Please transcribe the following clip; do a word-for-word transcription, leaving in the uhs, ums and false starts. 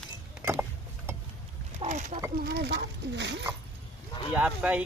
पैसा तुम्हारे बाप दिया है। ये आपका ही।